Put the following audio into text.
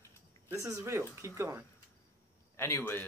This is real. Keep going. Anyways.